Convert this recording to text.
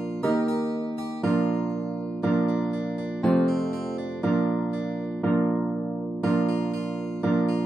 (no speech)